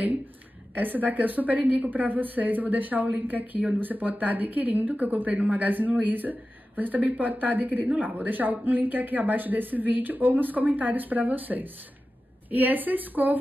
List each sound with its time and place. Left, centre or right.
0.7 s a woman's voice: right